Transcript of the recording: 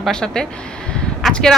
বাসাতে। আজকে।